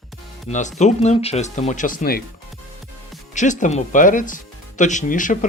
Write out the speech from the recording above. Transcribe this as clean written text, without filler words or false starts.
Наступним чистимо часник. Чистимо перець, точніше.